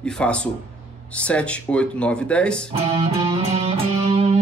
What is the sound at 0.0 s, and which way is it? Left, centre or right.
Speech, centre.